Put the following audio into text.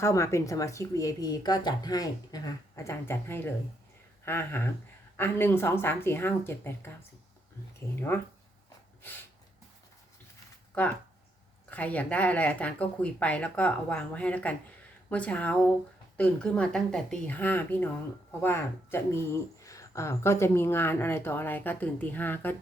เข้ามาเป็นสมาชิก VIP ก็จัดให้นะคะ อาจารย์จัดให้เลย ห้าหาง อ่ะ1 2 3 4 5 6 7 8 9 10โอเคเนาะ ก็ ใครอยากได้อะไรอาจารย์ก็คุยไปแล้วก็เอาวางไว้ให้แล้วกัน เมื่อเช้าตื่นขึ้นมาตั้งแต่ตี 5พี่น้อง เพราะว่าจะมี ก็จะมีงานอะไรต่ออะไรก็ตื่นตี 5ก็